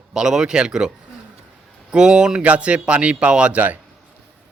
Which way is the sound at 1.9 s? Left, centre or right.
Centre.